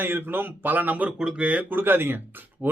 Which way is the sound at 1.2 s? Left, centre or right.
Centre.